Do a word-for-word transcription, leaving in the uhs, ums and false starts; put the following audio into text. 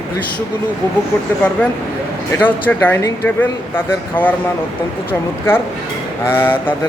দৃশ্যগুলো উপভোগ করতে পারবেন। এটা হচ্ছে ডাইনিং টেবিল। তাদের খাওয়ার মান অত্যন্ত চমৎকার। তাদের।